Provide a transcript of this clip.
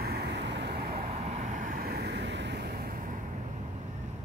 (no speech)